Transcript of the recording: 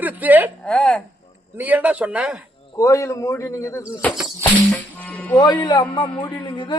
நிறுத்து. நீ என்னடா சொன்ன? கோயில் மூடி நிங்குது, கோயில் அம்மா மூடி நிங்குது.